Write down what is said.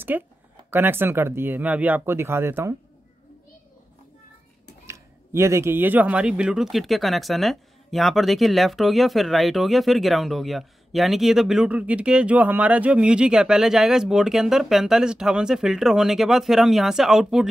इसके कनेक्शन कर दिए। मैं अभी आपको दिखा देता हूँ। ये देखिए, ये जो हमारी ब्लूटूथ किट के कनेक्शन है, यहाँ पर देखिए लेफ्ट हो गया, फिर राइट हो गया, फिर ग्राउंड हो गया। यानी कि ये तो ब्लूटूथ किट के जो हमारा जो म्यूजिक है पहले जाएगा इस बोर्ड के अंदर, 4558 से फिल्टर होने के बाद फिर हम यहाँ से आउटपुट।